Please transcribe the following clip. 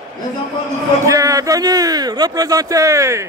Qui est venu représenter.